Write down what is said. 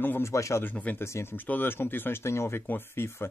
Não vamos baixar dos 90 cêntimos. Todas as competições que tenham a ver com a FIFA.